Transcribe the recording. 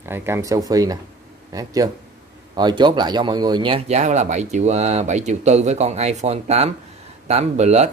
Đây, cam selfie nè, nét chưa? Rồi chốt lại cho mọi người nha, giá là 7 triệu, 7 triệu tư với con iPhone 8 8 Plus.